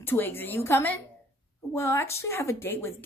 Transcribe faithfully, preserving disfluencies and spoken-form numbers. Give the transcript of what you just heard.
Twigs, are you coming? Well, I actually have a date with